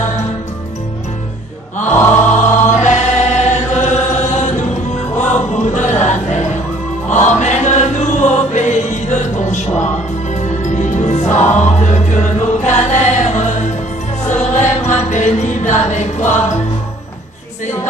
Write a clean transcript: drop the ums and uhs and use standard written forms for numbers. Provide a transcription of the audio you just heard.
Emmène-nous au bout de la terre, emmène-nous au pays de ton choix. Il nous semble que nos galères seraient moins pénibles avec toi. C'est